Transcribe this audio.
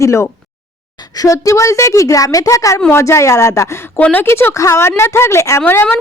দিল। সত্যি বলতে কি, গ্রামে থাকার মজাই আলাদা। কোনো কিছু খাওয়ার না থাকলে এমন এমন।